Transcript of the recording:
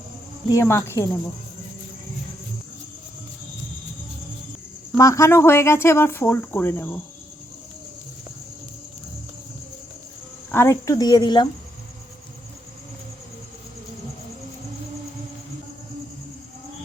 দিয়ে মাখিয়ে নেব। মাখানো হয়ে গেছে, এবার ফোল্ড করে নেব। আর একটু দিয়ে দিলাম।